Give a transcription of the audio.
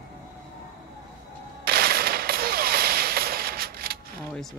Always.